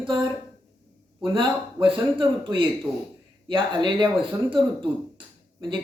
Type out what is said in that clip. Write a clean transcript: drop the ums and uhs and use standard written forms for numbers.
तर पुन्हा वसंत ऋतू येतो. या आलेल्या वसंत ऋतूत म्हणजे.